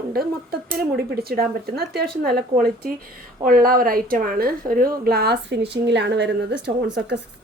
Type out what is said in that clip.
ഉണ്ട്. മൊത്തത്തിൽ മുടി പിടിച്ചിടാൻ പറ്റുന്ന അത്യാവശ്യം നല്ല ക്വാളിറ്റി ഉള്ള ഒരു ഐറ്റമാണ്. ഒരു ഗ്ലാസ് ഫിനിഷിങ്ങിലാണ് വരുന്നത്. സ്റ്റോൺസൊക്കെ.